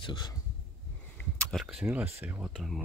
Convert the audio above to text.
Ärkasin üles ja vaatan, et mul